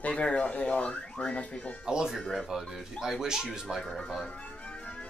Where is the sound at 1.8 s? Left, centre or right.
Centre.